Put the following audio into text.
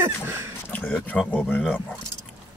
That trunk opening up.